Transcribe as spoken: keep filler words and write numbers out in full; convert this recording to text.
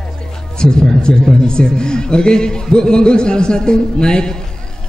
Coba coba. Oke, Bu, monggo salah satu naik.